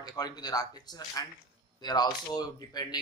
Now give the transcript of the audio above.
According to their architecture, and they are also depending.